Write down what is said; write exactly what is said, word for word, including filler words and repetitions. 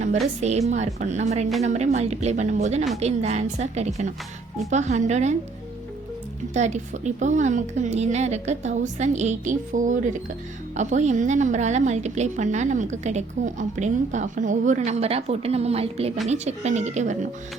நம்பரும் சேமாக இருக்கணும். நம்ம ரெண்டு நம்பரையும் மல்டிப்ளை பண்ணும்போது நமக்கு இந்த ஆன்சர் கிடைக்கணும். இப்போ hundred and thirty four. இப்போ நமக்கு என்ன இருக்குது? Thousand eighty four இருக்குது. அப்போது எந்த நம்பரால் மல்டிப்ளை பண்ணால் நமக்கு கிடைக்கும் அப்படின்னு பார்க்கணும். ஒவ்வொரு நம்பராக போட்டு நம்ம மல்டிப்ளை பண்ணி செக் பண்ணிக்கிட்டே வரணும்.